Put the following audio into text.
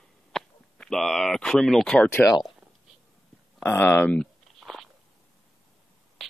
criminal cartel.